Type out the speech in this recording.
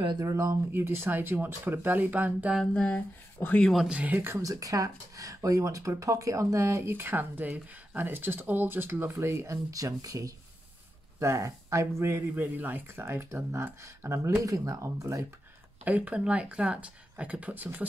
Further along, you decide you want to put a belly band down there, or you want to, here comes a cat, or you want to put a pocket on there, you can do. And it's just all just lovely and junky. There. I really, really like that I've done that. And I'm leaving that envelope open like that. I could put some